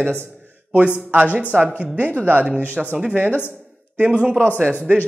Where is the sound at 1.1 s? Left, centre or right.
Right.